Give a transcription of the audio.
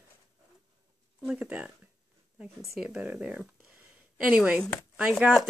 Look at that. I can see it better there. Anyway, I got